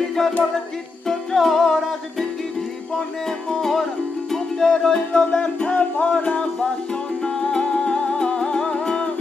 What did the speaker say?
বলে চিত্ত চোর আসবে কি জীবনে মোর, বুকে রইল ব্যথা ভরা বাসনা।